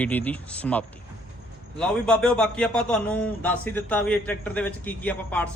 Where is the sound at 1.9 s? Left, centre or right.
Centre.